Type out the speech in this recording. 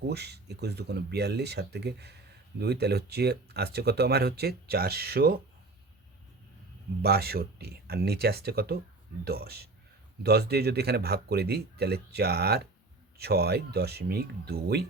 21, 21 দুগুণ 42, 7 থেকে 2, তাহলে হচ্ছে আসছে কত আমার হচ্ছে 462, আর নিচে আসছে কত 10। 10 দিয়ে যদি এখানে ভাগ করে দিই তাহলে 4 6.2।